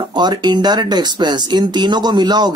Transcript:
और indirect expense, इन तीनों को मिलाओगे।